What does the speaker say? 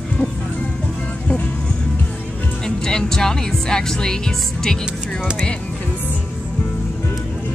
And Johnny's actually, he's digging through a bin because.